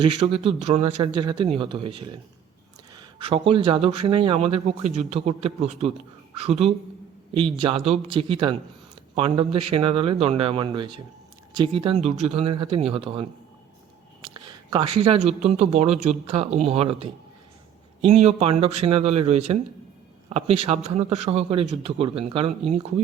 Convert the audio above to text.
ধৃষ্টকেতু দ্রোণাচার্যের হাতে নিহত হয়েছিলেন। সকল যাদব সেনাই আমাদের পক্ষে যুদ্ধ করতে প্রস্তুত, শুধু এই যাদব চেকিতান পাণ্ডবদের সেনাদলে দণ্ডায়মান রয়েছে। চেকিতান দুর্যোধনের হাতে নিহত হন। কাশীরাজ অত্যন্ত বড় যোদ্ধা ও মহারথী, ইনিও পাণ্ডব সেনাদলে রয়েছেন। আপনি সাবধানতা সহকারে যুদ্ধ করবেন, কারণ ইনি খুবই